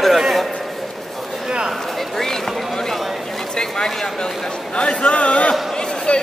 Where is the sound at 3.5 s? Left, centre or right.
Left.